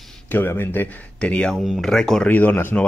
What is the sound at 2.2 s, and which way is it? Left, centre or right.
Speech, left.